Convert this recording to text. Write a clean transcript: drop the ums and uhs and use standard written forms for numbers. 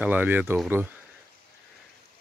Şəlaləyə doğru.